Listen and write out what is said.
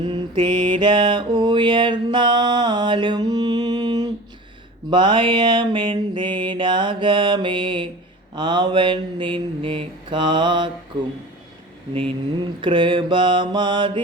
തിര ഉയർന്നാലും ഭയമെന്തിനകമേ, അവൻ നിന്നെ കാക്കും, നിൻ കൃപ മതി.